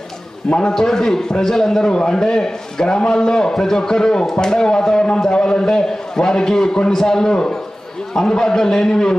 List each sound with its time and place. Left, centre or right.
0.5 s a man's voice: centre
1.9 s a man's voice: left